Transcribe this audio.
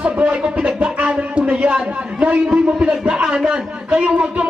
Sa buhay ko, pinagdaanan ko na yan, na hindi mo pinagdaanan. Kaya huwag kang